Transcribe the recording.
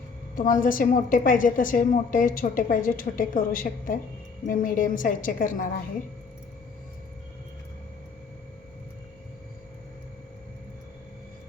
तुम्हाला जसे मोठे पाहिजे तसे मोठे, छोटे पाहिजे छोटे करू शकताय. मी मीडियम साईजचे करणार आहे.